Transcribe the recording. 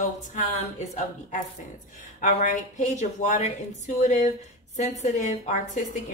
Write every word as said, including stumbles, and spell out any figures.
Time is of the essence. All right. Page of Water, intuitive, sensitive, artistic,